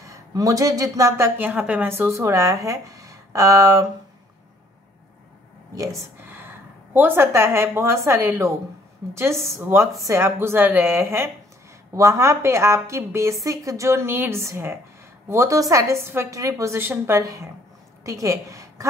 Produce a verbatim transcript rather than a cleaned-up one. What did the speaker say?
मुझे जितना तक यहाँ पे महसूस हो रहा है, आ, यस, हो सकता है बहुत सारे लोग जिस वक्त से आप गुजर रहे हैं वहाँ पे आपकी बेसिक जो नीड्स है वो तो सेटिस्फैक्टरी पोजीशन पर है, ठीक है।